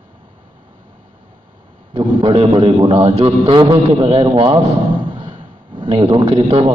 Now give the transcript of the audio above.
जो बड़े बड़े गुनाह जो तौबे के बगैर मुआफ़ नहीं होते, उनके लिए तौबा।